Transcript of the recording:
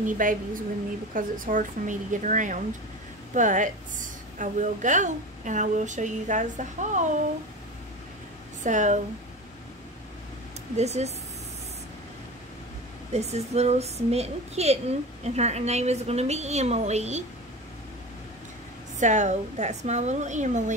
Any babies with me because it's hard for me to get around. But I will go and I will show you guys the haul. So this is little Smitten Kitten, and her name is going to be Emily. So that's my little Emily.